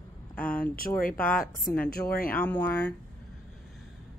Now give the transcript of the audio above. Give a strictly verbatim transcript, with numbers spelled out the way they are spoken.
A jewelry box and a jewelry armoire.